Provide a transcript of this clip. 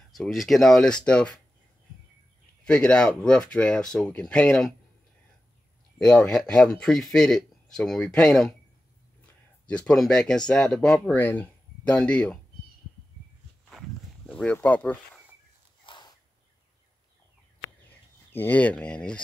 So we're just getting all this stuff figured out, rough draft, so we can paint them. They are have them pre-fitted, so when we paint them, just put them back inside the bumper and done deal. The rear bumper. Yeah, man,